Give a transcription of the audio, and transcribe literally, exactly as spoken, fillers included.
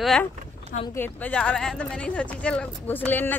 है। हम खेत पे जा रहे हैं तो मैंने सोची चल घुस लेना।